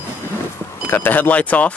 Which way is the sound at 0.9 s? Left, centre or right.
Left.